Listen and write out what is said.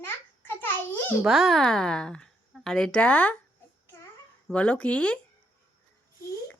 বা, আর এটা বলো কি?